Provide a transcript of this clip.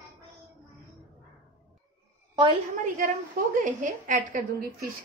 Oil हमारी गर्म हो गए है, ऐड कर दूंगी फिश।